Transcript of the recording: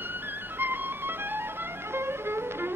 (no speech)